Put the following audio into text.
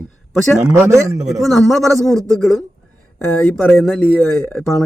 പക്ഷെ അതേ ഇപ്പൊ നമ്മളെ പല സുഹൃത്തുക്കളും ഈ പറയുന്ന.